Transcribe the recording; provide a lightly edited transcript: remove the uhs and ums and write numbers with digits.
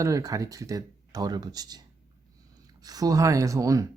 가리킬 때 the를 붙이지. 수하에서 온.